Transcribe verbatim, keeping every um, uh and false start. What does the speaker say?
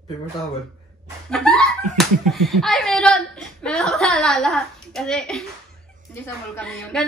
Paper towel. Ay, meron! Meron ako naalala. Kasi, Hindi sa mall kami yun.